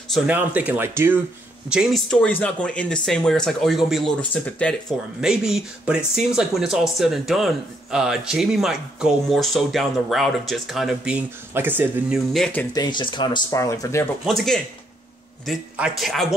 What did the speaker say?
So now I'm thinking like, dude, Jamie's story is not going to end the same way where it's like, oh, you're going to be a little sympathetic for him. Maybe, but it seems like when it's all said and done, Jamie might go more so down the route of just kind of being, like I said, the new Nick and things just kind of spiraling from there. But once again, I